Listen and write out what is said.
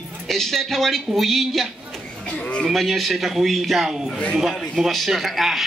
Eseeta wali ku buyinja, mumanye eseeta ku buyinja awo mubaseeka.